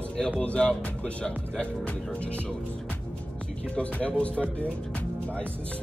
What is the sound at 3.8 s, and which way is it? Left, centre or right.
Speech, left.